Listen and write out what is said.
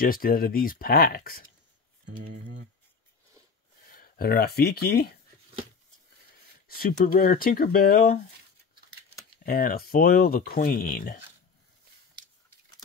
Just out of these packs. Mm-hmm. Rafiki. Super rare Tinkerbell. And a foil the Queen.